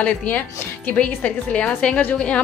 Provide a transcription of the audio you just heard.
लेती हैं कि भाई इस तरीके से ले आना। सेंगर जो यहाँ।